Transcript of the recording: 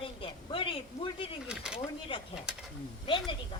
게 머리 물들인 게 소원이라 해. 며느리가.